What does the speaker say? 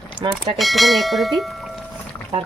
মাছটাকে একটুখানি এ করে দিই।